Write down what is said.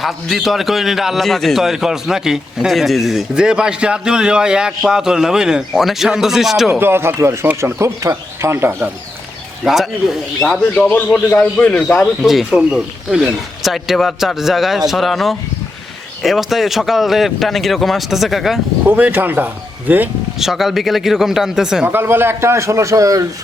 হাত দিয়ে তৈরি করে নি, আল্লাহ পাক তৈরি করছ নাকি? জি। যে পাঁচটি হাত দিবেন এক পা তোলে না, বুঝলেন? অনেক শান্তশিষ্ট। দোয়া খাতে পারে, সমস্যা নেই। খুব ঠান্ডা গাভি, গাভি ডবল বডি গাভি, বুঝলেন? গাভি খুব সুন্দর, বুঝলেন? চারটে বার চার জায়গায় ছড়ানো। এ অবস্থায় সকালে টানে কিরকম আসতেছে কাকা? খুবই ঠান্ডা। জি। সকাল বিকেলে কিরকম টানতেছেন? সকালবেলা একটা 1600।